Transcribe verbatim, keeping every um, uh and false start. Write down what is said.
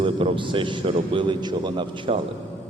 Про все, що робили й чого навчали.